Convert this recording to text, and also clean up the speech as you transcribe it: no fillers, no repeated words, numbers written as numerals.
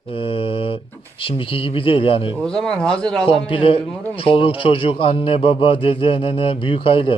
Şimdiki gibi değil yani. O zaman hazır alamıyorsun Komple cumhurum işte. Ha. çoluk çocuk, anne baba, dede, nene, büyük aile.